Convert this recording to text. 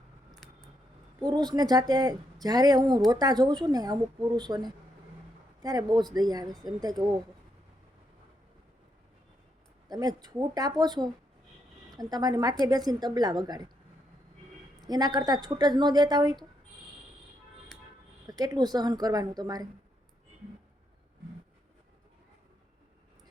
પુરુષને જાતે જ્યારે હું રોતા જોઉં છું ને અમુક પુરુષોને, ત્યારે બહુ જ દયા આવે છે. એમ થાય કે ઓહો, તમે છૂટ આપો છો અને તમારી માથે બેસીને તબલા વગાડે, એના કરતાં છૂટ જ ન દેતા હોય તો કેટલું સહન કરવાનું તમારે?